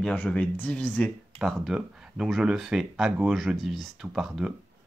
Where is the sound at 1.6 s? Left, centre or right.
Centre.